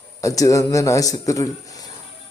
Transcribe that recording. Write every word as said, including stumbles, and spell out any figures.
അച്യുതാനന്ദൻ ആശുപത്രിയിൽ.